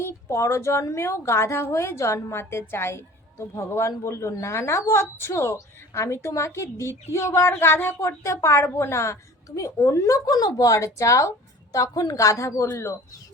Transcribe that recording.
পরজন্মেও গাধা হয়ে জন্মাতে চাই। তো ভগবান বলল, না না বৎস, আমি তোমাকে দ্বিতীয়বার গাধা করতে পারবো না, তুমি অন্য কোনো বর চাও। তখন গাধা বলল,